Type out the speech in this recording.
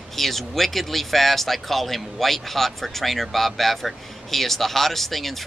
He is wickedly fast. I call him white hot for trainer Bob Baffert. He is the hottest thing in